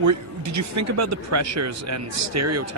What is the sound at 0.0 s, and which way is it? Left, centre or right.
Speech, right.